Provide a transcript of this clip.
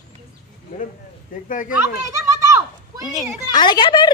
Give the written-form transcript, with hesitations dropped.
Madam देखता है क्या? आप इधर मत आओ। कोई इधर। ಅಳಗ್ಯಾಬೇಡ್ರಿ.